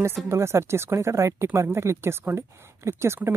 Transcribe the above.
సింపుల్గా సెర్చ్ చేసుకొని ఇక్కడ right tick mark మీద క్లిక్ చేసుకోండి. క్లిక్ చేసుకుంటే.